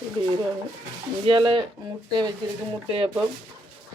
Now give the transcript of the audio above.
இந்தியாவில் முட்டை வச்சிருக்கு, முட்டையப்பம்.